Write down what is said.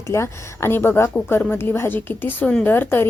घेतल्या आणि बघा कुकरमधली भाजी किती सुंदर तरी.